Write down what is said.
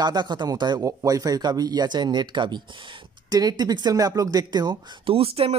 ज़्यादा ख़त्म होता है वाईफाई का भी या चाहे नेट का भी। 1080 पिक्सल में आप लोग देखते हो तो उस टाइम में।